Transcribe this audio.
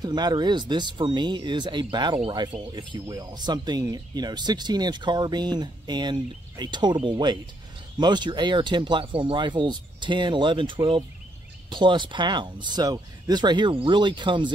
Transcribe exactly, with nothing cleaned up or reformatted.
The matter is, this for me is a battle rifle, if you will. Something, you know, sixteen inch carbine and a toteable weight. Most of your A R ten platform rifles, ten, eleven, twelve plus pounds. So this right here really comes